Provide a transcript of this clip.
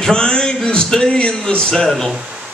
Trying to stay in the saddle.